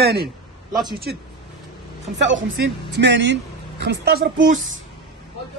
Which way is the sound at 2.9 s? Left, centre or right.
Right.